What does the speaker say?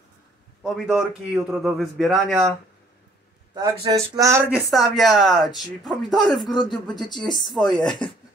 Pomidorki jutro do wyzbierania. Także szklarnie stawiać! Pomidory w grudniu będziecie jeść swoje.